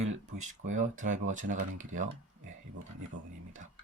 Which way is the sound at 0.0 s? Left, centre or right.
Right.